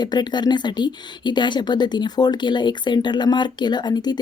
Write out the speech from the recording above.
Separate करण्यासाठी इथे अशा पद्धतीने फोल्ड केलं, एक सेंटरला मार्क केलं आणि तिथे.